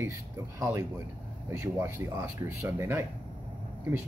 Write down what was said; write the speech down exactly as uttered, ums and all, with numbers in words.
Taste of Hollywood as you watch the Oscars Sunday night. Give me some.